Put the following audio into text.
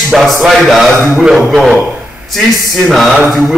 Backsliders the way of God. Teach sinners the way.